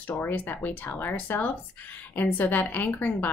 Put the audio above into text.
Stories that we tell ourselves. And so that anchoring